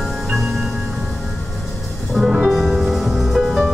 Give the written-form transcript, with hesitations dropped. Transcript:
(no speech)